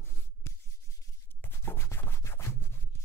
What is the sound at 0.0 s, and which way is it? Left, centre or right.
Writing, left.